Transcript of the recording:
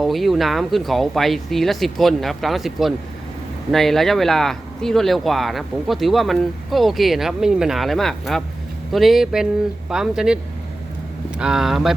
หิ้วน้ำขึ้นเขาไปทีละ10คนนะครับครั้งละ10คน ในระยะเวลาที่รวดเร็วกว่านะครับผมก็ถือว่ามันก็โอเคนะครับไม่มีปัญหาอะไรมากนะครับ ตัวนี้เป็นปั๊มชนิด ใบ